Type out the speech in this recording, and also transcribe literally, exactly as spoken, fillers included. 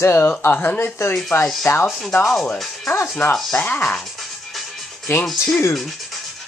So, a hundred thirty-five thousand dollars. That's not bad. Game two.